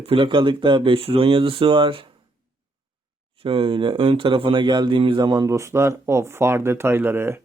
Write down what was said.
Plakalıkta 510 yazısı var. Şöyle ön tarafına geldiğimiz zaman dostlar, o far detayları.